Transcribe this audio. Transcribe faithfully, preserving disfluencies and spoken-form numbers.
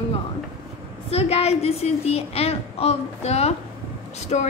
On. So guys, this is the end of the story.